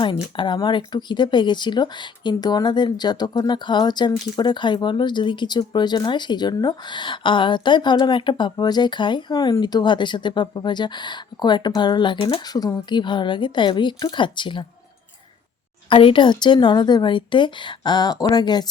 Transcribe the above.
হয়নি। আর আমার একটু খিদে পেয়ে গেছিলো, কিন্তু ওনাদের যতক্ষণ না খাওয়া হচ্ছে আমি কী করে খাই বলো, যদি কিছু প্রয়োজন হয় সেই জন্য। আর তাই ভাবলাম একটা পাঁপড় ভাজাই খাই। হ্যাঁ, এমনিতেও ভাতের সাথে পাঁপড় ভাজা খুব একটা ভালো লাগে না, শুধু মুখেই ভালো লাগে, তাই আমি একটু খাচ্ছিলাম। আর এটা হচ্ছে ননদের বাড়িতে ওরা গেছে।